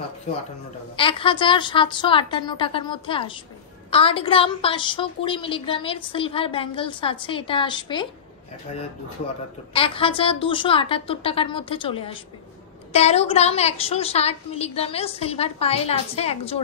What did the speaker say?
758 টাকা। 1758 টাকার মধ্যে আসবে। 8 গ্রাম 520 মিলিগ্রামের সিলভার ব্যাঙ্গেলস আছে, এটা আসবে 1278। 1278 টাকার মধ্যে চলে আসবে। 13 গ্রাম 160 মিলিগ্রামের সিলভার পায়েল আছে এক জোড়া।